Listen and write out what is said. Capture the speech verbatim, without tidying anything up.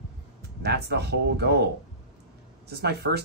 And that's the whole goal. Is this my first